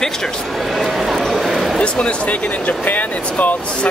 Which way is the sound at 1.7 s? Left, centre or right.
Left.